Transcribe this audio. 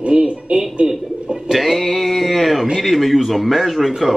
Damn, he didn't even use a measuring cup.